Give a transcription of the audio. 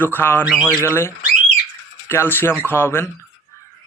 খাওয়ানো হয়ে গেলে ক্যালসিয়াম খাওয়াবেন।